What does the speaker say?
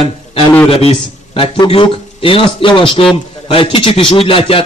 Előre visz. Megfogjuk. Én azt javaslom, ha egy kicsit is úgy látjátok,